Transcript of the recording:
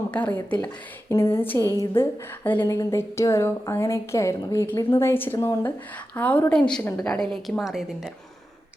നമുക്കറിയത്തില്ല. ഇനി ഇത് ചെയ്ത് അതിലെന്തെങ്കിലും തെറ്റ് വരുമോ അങ്ങനെയൊക്കെ ആയിരുന്നു. വീട്ടിലിരുന്ന് തയ്ച്ചിരുന്നതുകൊണ്ട് ആ ഒരു ടെൻഷനുണ്ട് കടയിലേക്ക് മാറിയതിന്റെ.